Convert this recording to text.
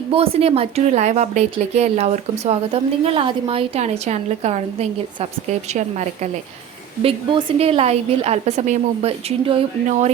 Big ബോസിന്റെ മറ്റൊരു live അപ്ഡേറ്റിലേക്ക് എല്ലാവർക്കും സ്വാഗതം. നിങ്ങൾ ആദ്യമായിട്ടാണ് ചാനൽ കാണുന്നതെങ്കിൽ സബ്സ്ക്രൈബ് ചെയ്യാൻ മറക്കല്ലേ. ബിഗ് ബോസിന്റെ ലൈവിൽ അല്പസമയം മുമ്പ് ജിന്റോയും നോറയും.